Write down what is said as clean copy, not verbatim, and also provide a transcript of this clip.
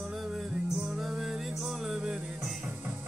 கொலவெறி கொலவெறி கொலவெறி.